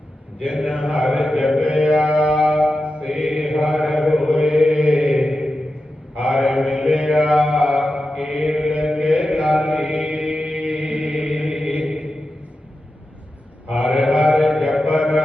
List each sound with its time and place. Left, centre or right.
0.4 s a man's voice: right
1.5 s mantra: right
4.3 s mantra: right
5.3 s a sound: right
6.1 s mantra: right
7.9 s mantra: centre
8.2 s mantra: right
10.6 s chant: right
11.6 s mantra: right
13.7 s mantra: right